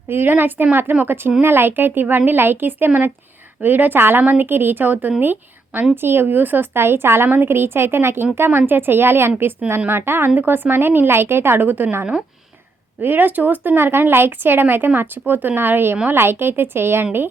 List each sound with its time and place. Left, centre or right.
0.1 s speech: right
13.0 s speech: right